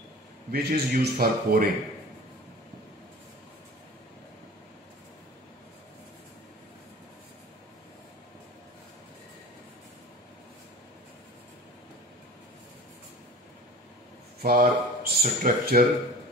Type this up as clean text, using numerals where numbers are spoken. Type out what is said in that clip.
which is used for pouring. For structure.